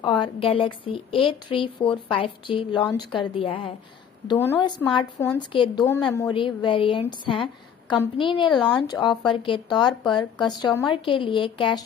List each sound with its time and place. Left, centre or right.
0.0 s speech: centre